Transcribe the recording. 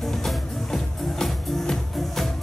(no speech)